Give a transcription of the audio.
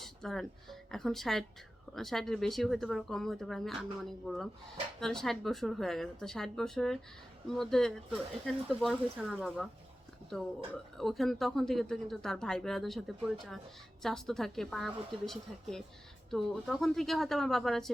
ধরেন এখন 60-এর বেশি হতে পারে, কম হতে পারে, আমি আনুমানিক বললাম, তাহলে 60 বছর হয়ে গেছে। তো 60 বছরের মধ্যে তো এখানে তো বড় হয়েছে আমার বাবা, তো ওখানে তখন থেকে তো কিন্তু তার ভাই বেড়াদের সাথে পরিচয় চাস্তো থাকে, পাড়া প্রতিবেশী থাকে। তো তখন থেকে হয়তো আমার বাবার আছে।